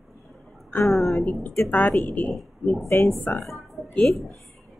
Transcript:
Kita tarik dia ni pensel. Okey.